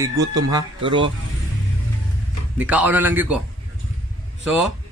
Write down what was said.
Gutom ha, pero nikaon na lang gyud ko. So,